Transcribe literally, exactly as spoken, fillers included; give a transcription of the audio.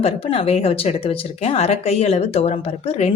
பருப்பு நான் வேக வச்சு எடுத்து வச்சுருக்கேன். அரை கை அளவு துவரம் பருப்பு, ரெண்டு.